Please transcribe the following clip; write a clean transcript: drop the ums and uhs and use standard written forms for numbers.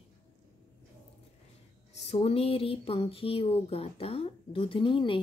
સોનેરી પંખીઓ ગાતા દૂધની.